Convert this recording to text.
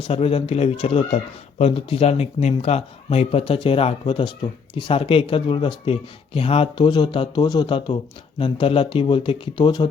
सर्वजण तिला विचारत होतात, परंतु तिला नेमका महिपतचा चेहरा आठवत असतो. ती सारखं एकच बोलत असते की हा तोच होता, तोच होता तो. नंतरला ती बोलते की तोच होता.